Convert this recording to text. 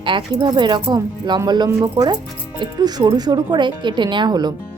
একইভাবে এরকম লম্বা লম্বা করে একটু সরু সরু করে কেটে নেওয়া হলো।